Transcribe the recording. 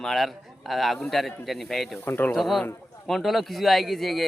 মারার আগুনটারে তুমি নিভাই দাও। Control করো। তখন কন্ট্রোলও কিছু আই গেছে।